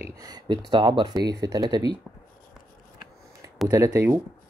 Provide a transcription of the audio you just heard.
بتتعبر في إيه؟ في 3 P و3 U.